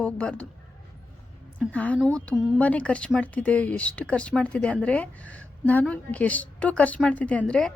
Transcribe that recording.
ಹೋಗಬಾರ್ದು. ನಾನು ತುಂಬಾ ಖರ್ಚು ಮಾಡ್ತಿದ್ದೆ. ಎಷ್ಟು ಖರ್ಚು ಮಾಡ್ತಿದ್ದೆ ಅಂದರೆ, ನಾನು ಎಷ್ಟು ಖರ್ಚು ಮಾಡ್ತಿದ್ದೆ ಅಂದರೆ.